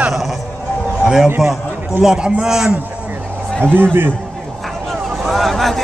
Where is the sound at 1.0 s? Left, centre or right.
Centre.